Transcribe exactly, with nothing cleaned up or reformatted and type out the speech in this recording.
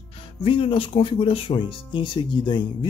Vindo nas configurações e em seguida em